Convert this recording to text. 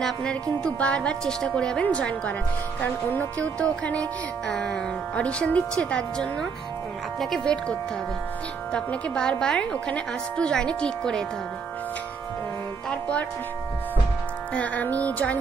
আপনারা কিন্তু বারবার চেষ্টা করে যাবেন জয়েন করার, কারণ অন্য কেউ তো ওখানে অডিশন দিচ্ছে, তার জন্য আপনাকে ওয়েট করতে হবে। তো আপনাকে বারবার ওখানে আস্ক টু জয়েনে ক্লিক করে যেতে হবে। তারপর আমি জয়েন।